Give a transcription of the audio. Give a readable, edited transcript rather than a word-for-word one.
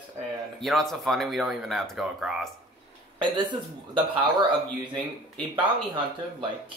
And you know what's so funny? We don't even have to go across. And this is the power of using a bounty hunter like